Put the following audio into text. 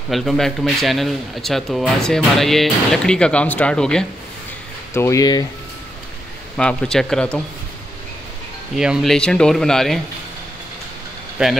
Welcome back to my channel. अच्छा, तो आज से हमारा ये लकड़ी का काम स्टार्ट हो गया। तो ये मैं आपको चेक कराता हूँ। ये हम लेशन डोर बना रहे हैं, पैनल।